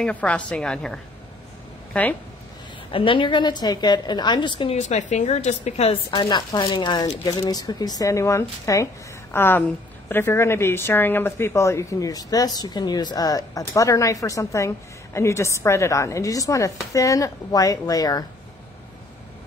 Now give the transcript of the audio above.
Of frosting on here, okay? And then you're going to take it, and I'm just going to use my finger just because I'm not planning on giving these cookies to anyone, okay? But if you're going to be sharing them with people, you can use this, you can use a butter knife or something, and you just spread it on. And you just want a thin white layer.